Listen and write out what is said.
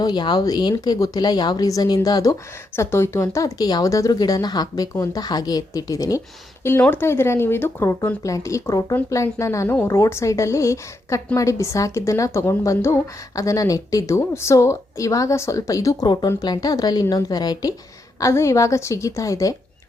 ಯಾವ ಏನಕ್ಕೆ ಗೊತ್ತಿಲ್ಲ, ಯಾವ ರೀಸನಿಂದ ಅದು ಸತ್ತೋಯ್ತು ಅಂತ. ಅದಕ್ಕೆ ಯಾವುದಾದ್ರೂ ಗಿಡನ ಹಾಕಬೇಕು ಅಂತ ಹಾಗೆ ಎತ್ತಿಟ್ಟಿದ್ದೀನಿ. ಇಲ್ಲಿ ನೋಡ್ತಾ ಇದ್ದೀರಾ ನೀವು, ಇದು ಕ್ರೋಟೋನ್ ಪ್ಲ್ಯಾಂಟ್. ಈ ಕ್ರೋಟೋನ್ ಪ್ಲ್ಯಾಂಟ್ನ ನಾನು ರೋಡ್ ಸೈಡಲ್ಲಿ ಕಟ್ ಮಾಡಿ ಬಿಸಾಕಿದ್ದನ್ನು ತೊಗೊಂಡು ಬಂದು ಅದನ್ನು ನೆಟ್ಟಿದ್ದು. ಸೊ ಇವಾಗ ಸ್ವಲ್ಪ ಇದು ಕ್ರೋಟೋನ್ ಪ್ಲ್ಯಾಂಟ್, ಅದರಲ್ಲಿ ಇನ್ನೊಂದು ವೆರೈಟಿ, ಅದು ಇವಾಗ ಚಿಗಿತಾ ಇದೆ.